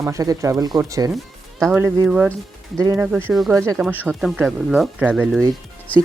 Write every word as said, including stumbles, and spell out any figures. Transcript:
আমার সাথে ট্রাভেল করছেন। তাহলে ভিউয়ার্স, দেরি না করে শুরু করা যাক আমার সপ্তম travel blog, travel with.